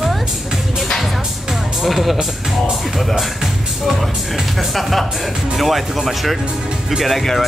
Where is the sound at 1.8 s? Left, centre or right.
Centre.